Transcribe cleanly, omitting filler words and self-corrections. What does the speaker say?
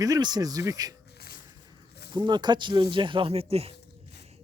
Bilir misiniz zübük? Bundan kaç yıl önce rahmetli